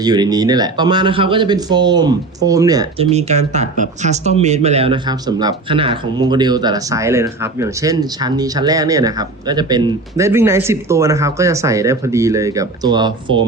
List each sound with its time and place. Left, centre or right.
0.0 s speech: centre